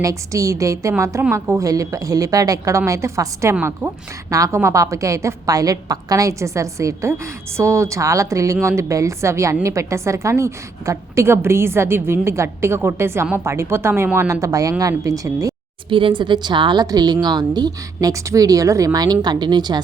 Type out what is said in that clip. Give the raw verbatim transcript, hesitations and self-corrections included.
Next ఇదైతే మాత్రం మాకు హెలి హెలిప్యాడ్ ఎక్కడం అయితే ఫస్ట్ టైం మాకు. నాకు మా పాపకి అయితే పైలట్ పక్కన ఇచ్చేసారు సీట్. సో చాలా థ్రిల్లింగ్గా ఉంది. బెల్ట్స్ అవి అన్నీ పెట్టేశారు, కానీ గట్టిగా బ్రీజ్ అది విండ్ గట్టిగా కొట్టేసి అమ్మ పడిపోతామేమో అన్నంత భయంగా అనిపించింది. ఎక్స్పీరియన్స్ అయితే చాలా థ్రిల్లింగ్గా ఉంది. నెక్స్ట్ వీడియోలో రిమైనింగ్ కంటిన్యూ చేస్తాను.